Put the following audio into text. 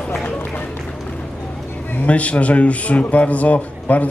Myślę, że już bardzo, bardzo.